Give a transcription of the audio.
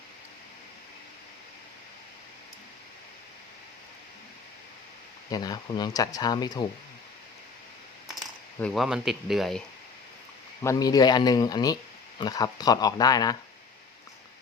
เดี๋ยวนะ ผมยังจัดชาไม่ถูก หรือว่ามันติดเดือย มันมีเดือยอันนึงอันนี้นะครับ ถอดออกได้นะ